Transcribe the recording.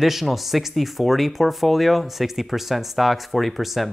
Traditional 60-40 portfolio, 60% stocks, 40%